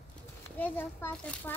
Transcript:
Vezi o fată.